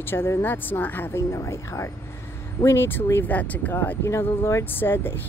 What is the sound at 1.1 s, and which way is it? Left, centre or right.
Speech, left.